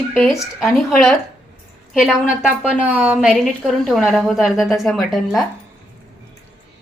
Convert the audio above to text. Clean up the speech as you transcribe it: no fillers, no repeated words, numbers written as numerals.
Paste आणि हळद हे लावून आता आपण मॅरिनेट करून ठेवणार आहोत अर्धा तास या मटनला.